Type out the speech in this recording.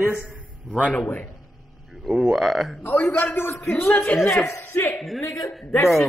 This, run away. Why? All you gotta do is pinch. Look at that shit, nigga. That shit.